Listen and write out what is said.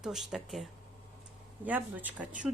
Тож таке. Яблучка чудові.